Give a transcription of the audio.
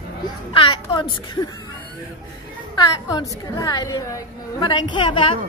Ej, undskyld. Ej, undskyld, Heidi. Hvordan kan jeg være?